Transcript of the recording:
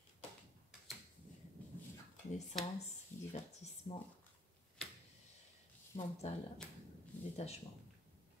Naissance, divertissement, mental, détachement.